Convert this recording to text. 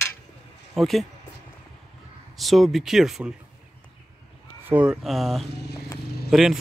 Okay, so be careful for rain.